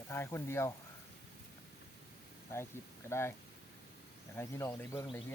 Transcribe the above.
ถ่ายคนเดียว ถ่ายคลิปก็ได้ อยากให้พี่น้องได้เบิ่งได้เห็น